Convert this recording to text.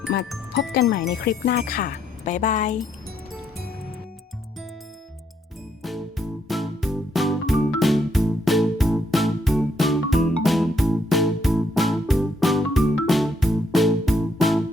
มาพบกันใหม่ในคลิปหน้าค่ะ บ๊ายบาย